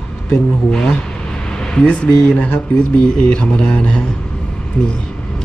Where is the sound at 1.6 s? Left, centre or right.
Left.